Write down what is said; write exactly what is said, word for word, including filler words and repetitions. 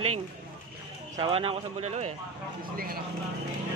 Ling. Sawa na ako sa bulalo eh. Sizzling ano?